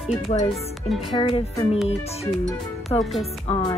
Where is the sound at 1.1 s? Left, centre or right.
Centre.